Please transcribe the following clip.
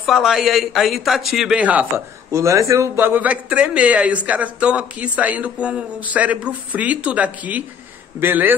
Falar aí em Itatiba, hein, Rafa? O lance, o bagulho vai tremer aí. Os caras estão aqui saindo com o cérebro frito daqui, beleza?